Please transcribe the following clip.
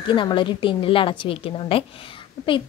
നമ്മളൊരു ടിന്നിൽ അടച്ച് വെക്കുന്നുണ്ട്. അപ്പോൾ.